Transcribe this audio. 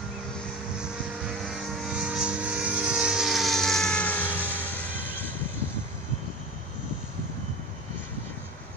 (no speech)